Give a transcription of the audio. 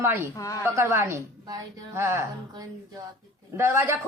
મારી પકડવાની. હા, દરવાજા.